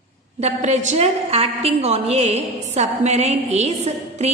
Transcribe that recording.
The pressure acting on a submarine is 3.